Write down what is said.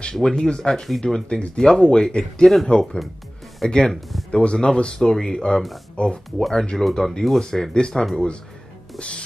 When he was actually doing things the other way, it didn't help him. Again, there was another story of what Angelo Dundee was saying. This time it was